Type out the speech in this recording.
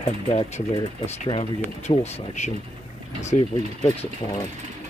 Head back to their extravagant tool section and see if we can fix it for them.